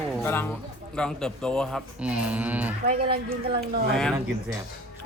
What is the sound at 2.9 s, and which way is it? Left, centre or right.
Speech, right.